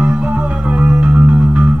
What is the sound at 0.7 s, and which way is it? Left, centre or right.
Music, right.